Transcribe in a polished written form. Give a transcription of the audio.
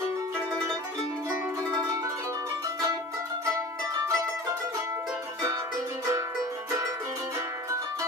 (no speech)